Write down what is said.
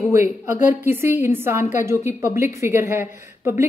हुए अगर किसी इंसान का जो कि पब्लिक फिगर है, पब्लिक।